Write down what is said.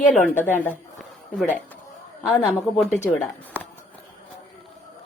ുണ്ട് വേണ്ട ഇവിടെ, അത് നമുക്ക് പൊട്ടിച്ചു വിടാം.